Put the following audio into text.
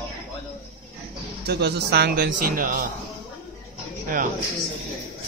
这个是3根芯的啊，对啊。